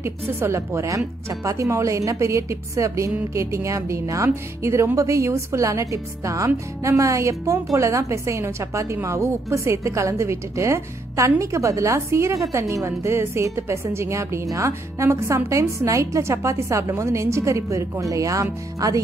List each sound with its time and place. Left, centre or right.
0.0 s speech: right